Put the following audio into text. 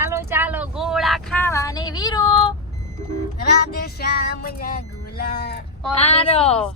ચાલો ચાલો, ગોળા ખાવાને વીરો. રાધે શ્યામ ગોલા. આરો.